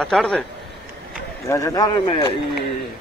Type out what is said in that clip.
Tarde. Ya allanarme y.